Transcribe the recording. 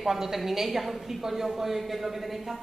Cuando terminéis ya os explico yo qué es lo que tenéis que hacer.